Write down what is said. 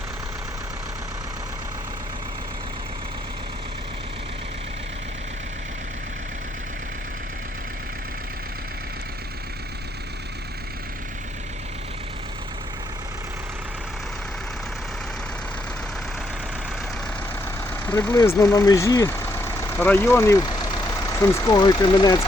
Приблизно на межі районів Сумського і Кременецького.